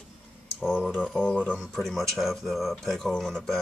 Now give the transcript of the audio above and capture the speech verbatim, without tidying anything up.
All of the, all of them pretty much have the peg hole in the back.